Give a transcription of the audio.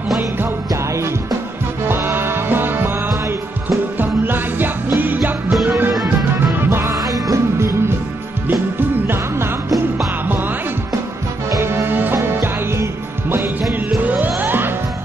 ไม่เข้าใจ ป่ามากมายถูกทำลายยับยี่ยับเยิน ไม้พึ่งดิน ดินพึ่งน้ำน้ำพึ่งป่าไม้ เอ็งเข้าใจ ไม่ใช่เหลือ